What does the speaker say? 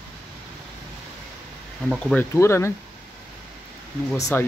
É uma cobertura, né? Não vou sair.